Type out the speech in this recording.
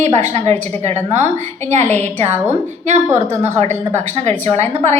നീ ഭക്ഷണം കഴിച്ചിട്ട് കിടന്നോ, ഞാൻ ലേറ്റാവും, ഞാൻ പുറത്തുനിന്ന് ഹോട്ടലിൽ നിന്ന് ഭക്ഷണം കഴിച്ചോളാം എന്ന്.